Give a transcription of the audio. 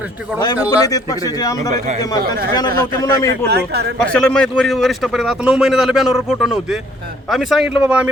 साहेब, उपनेते आहेत पक्षाचे, आमदार आहेत विद्यमान, त्यांचे बॅनर नव्हते म्हणून आम्ही हे बोललो. पक्षाला माहित वरिष्ठपर्यंत आता 9 महिने झाले बॅनरवर फोटो नव्हते. आम्ही सांगितलं बाबा आम्ही.